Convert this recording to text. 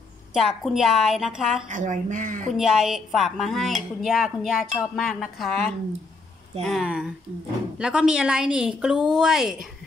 จากคุณยายนะคะ อร่อยมาก คุณยายฝากมาให้คุณย่าชอบมากนะคะ จ้ะ แล้วก็มีอะไรนี่กล้วย